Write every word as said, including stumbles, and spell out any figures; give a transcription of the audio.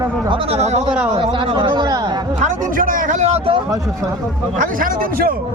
হবে না ভাই, কত করে? সাড়ে তিনশো টাকা খালি তো, খালি সাড়ে তিনশো।